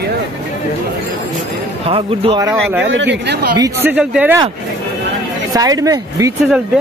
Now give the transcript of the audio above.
हाँ गुरुद्वारा वाला है, लेकिन बीच से चलते हैं ना, साइड में बीच से चलते हैं।